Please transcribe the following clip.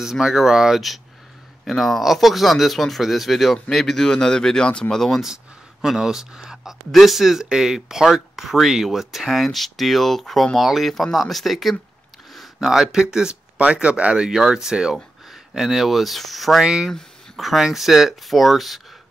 This is my garage. You know, I'll focus on this one for this video. Maybe do another video on some other ones. Who knows? This is a Park Pre with tan steel chromoly, if I'm not mistaken. Now, I picked this bike up at a yard sale, and it was frame, crankset, forks,